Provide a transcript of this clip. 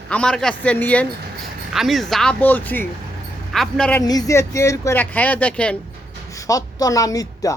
আমার কাছে নিয়েন। আমি যা বলছি আপনারা নিজে তৈরি করে খাইয়ে দেখেন সত্য না মিথ্যা।